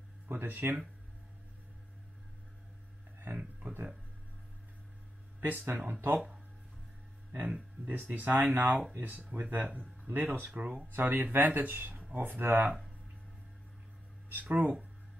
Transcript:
Put the shim and put the piston on top, and this design now is with the little screw. So the advantage of the screw